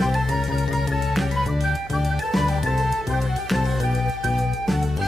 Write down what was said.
(no speech)